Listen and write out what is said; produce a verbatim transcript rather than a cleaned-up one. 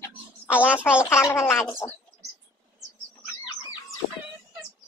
তাই জন্য শরীর খারাপ মতন লাগছে।